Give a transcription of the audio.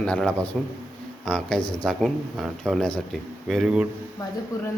नारळापासून काही झाकून ठेवण्यासाठी. Very good. माझं पूर्ण.